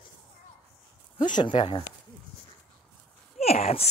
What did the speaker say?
Who shouldn't be out here? Yeah, it's